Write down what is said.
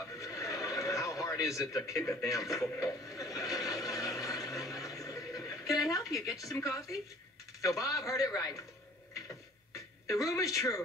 How hard is it to kick a damn football? Can I help you? Get you some coffee? So Bob heard it right. The rumor's true.